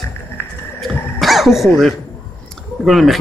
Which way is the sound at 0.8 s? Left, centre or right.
Centre.